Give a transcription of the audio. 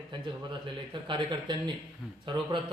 त्यांच्यासोबत असलेल्या इतर कार्यकर्त्यांनी सर्वप्रथम.